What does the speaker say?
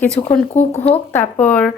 কিছুক্ষণ কুক হোক, তারপর।